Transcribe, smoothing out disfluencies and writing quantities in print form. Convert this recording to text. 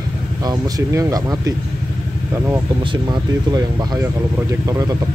mesinnya nggak mati. Karena waktu mesin mati itulah yang bahaya kalau proyektornya tetap.